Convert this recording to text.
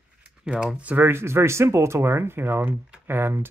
You know, it's very simple to learn, you know, and